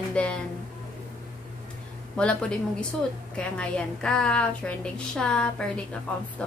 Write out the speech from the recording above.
And then, wala po din mong gisuot. Kaya nga yan ka, trending siya, pero di ka comfortable.